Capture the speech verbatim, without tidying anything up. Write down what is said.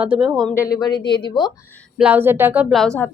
মাধ্যমে home delivery দিয়ে দিব। ব্লাউজের টাকা ব্লাউজ হাত।